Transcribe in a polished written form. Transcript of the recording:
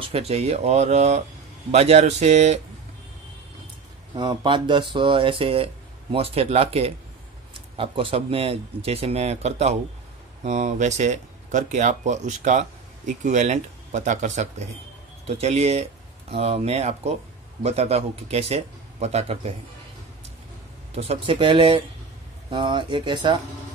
MOSFET चाहिए और बाज़ार से 5-10 ऐसे मॉसफेट लाके आपको सब में जैसे मैं करता हूँ वैसे करके आप उसका इक्विवेलेंट पता कर सकते हैं। तो चलिए मैं आपको बताता हूँ कि कैसे पता करते हैं। तो सबसे पहले एक ऐसा